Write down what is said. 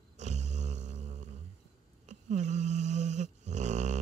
(no speech)